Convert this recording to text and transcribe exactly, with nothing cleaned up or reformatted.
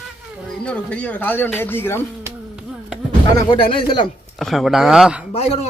ஒரு இன்னொரு பெரிய ஒரு காதலி ஒன்று ஏற்றிக்கிறோம். நான் போட்டேன் என்ன செல்லம்? போட்டாங்க. பாய். கொடுங்க.